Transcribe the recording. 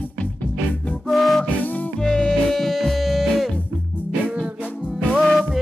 To go in jail, they will get no.